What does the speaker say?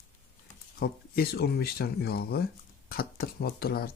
Xo'p, S15 dan u yog'i qattiq moddalar.